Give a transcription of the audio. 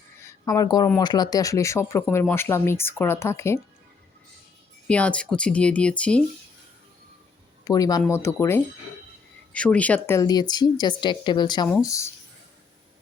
আমার গরম মশলাতে আসলে সব রকমের মশলা মিক্স করা থাকে। পেঁয়াজ কুচি দিয়ে দিয়েছি পরিমাণ মতো করে। সরিষার তেল দিয়েছি জাস্ট 1 টেবিল চামচ।